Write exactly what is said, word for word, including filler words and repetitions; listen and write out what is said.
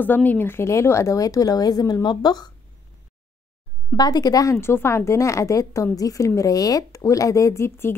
نظمي من خلاله أدوات ولوازم المطبخ. بعد كده هنشوف عندنا أداة تنظيف المرايات، والأداة دي بتيجي.